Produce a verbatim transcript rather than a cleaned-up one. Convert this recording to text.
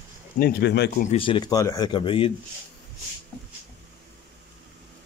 ننتبه ما يكون في سلك طالع هيك بعيد.